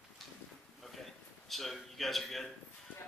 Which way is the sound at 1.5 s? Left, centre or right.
Centre.